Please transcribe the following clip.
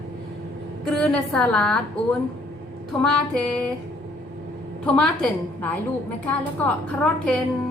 Grüne Salat und Tomate Tomaten หลายลูกนะคะ แล้วก็Karotten.